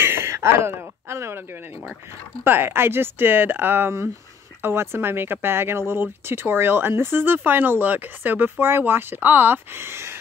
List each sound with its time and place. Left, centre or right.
0.0 s a sound: right
1.0 s speech: right
2.4 s speech: right